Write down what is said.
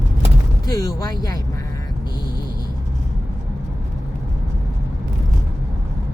ถือว่าใหญ่มากนี่